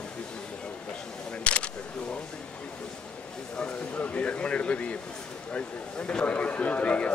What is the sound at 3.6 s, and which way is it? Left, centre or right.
A man's voice, left.